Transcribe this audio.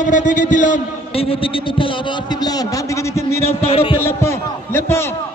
আমরা দেখেছিলাম। এই মুহূর্তে কিন্তু খেলা আবার সিমলার ডান দিকে দিচ্ছেন মিরাজ ওরফে লেপা লেপা।